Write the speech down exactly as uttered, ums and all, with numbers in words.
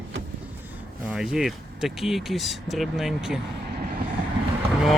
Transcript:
А, є і такі якісь дрібненькі.